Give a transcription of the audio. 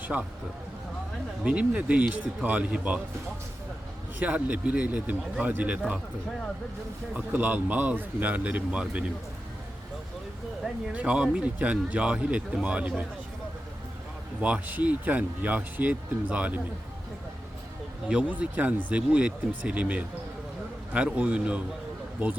Şahtı. Benimle değişti talihi bahtı. Yerle bir eyledim tac ile tahtı. Akıl almaz hünerlerim var benim. Kamil iken cahil ettim alimi. Vahşi iken yahşi ettim zalimi. Yavuz iken zebu ettim Selim'i. Her oyunu.